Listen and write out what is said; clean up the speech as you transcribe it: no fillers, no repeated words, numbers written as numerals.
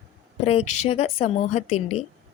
പ്രേക്ഷക സമൂഹത്തിന്റെ.